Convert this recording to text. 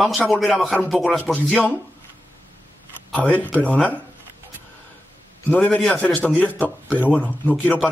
Vamos a volver a bajar un poco la exposición. A ver, perdonad. No debería hacer esto en directo, pero bueno, no quiero parar.